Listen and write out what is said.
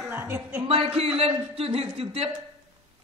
May khi lên truyền hình trực tiếp.